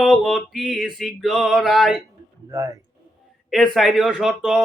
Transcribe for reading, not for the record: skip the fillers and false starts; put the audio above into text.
অতি শীঘ্র রায়। এ 400।